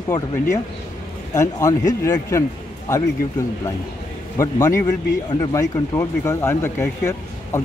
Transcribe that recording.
Court of India, and on his direction I will give to the blind. But money will be under my control because I am the cashier of.